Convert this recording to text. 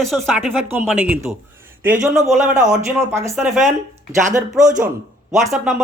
ISO certified company কিন্তু। তো এই জন্য বললাম এটা অরিজিনাল পাকিস্তানি ফ্যান। যাদের প্রয়োজন হোয়াটসঅ্যাপ নাম্বার।